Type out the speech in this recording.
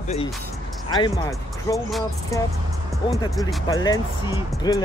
Ich einmal die Chrome Hearts Cap und natürlich Balenci Brille.